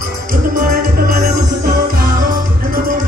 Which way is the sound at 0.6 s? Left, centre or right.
Right.